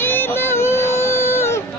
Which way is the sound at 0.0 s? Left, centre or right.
Left.